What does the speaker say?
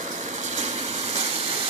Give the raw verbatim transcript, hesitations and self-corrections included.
(no speech)